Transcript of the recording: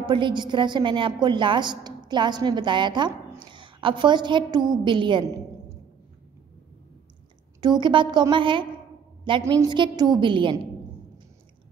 Properly जिस तरह से मैंने आपको लास्ट क्लास में बताया था। अब फर्स्ट है 2 बिलियन, 2 के बाद कॉमा है, that means के 2 बिलियन।